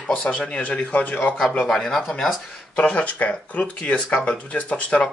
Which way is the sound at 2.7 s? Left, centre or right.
Left.